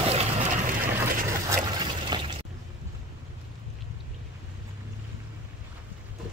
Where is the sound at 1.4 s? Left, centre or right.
Centre.